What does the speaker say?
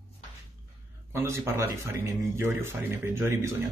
Quando si parla di farine migliori o farine peggiori bisogna